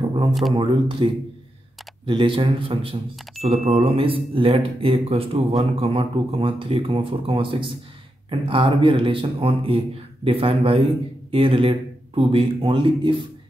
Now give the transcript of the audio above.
Problem from module 3, relation and functions. So the problem is, let A equals to 1, 2, 3, 4, 6 and R be a relation on A defined by A relate to B only if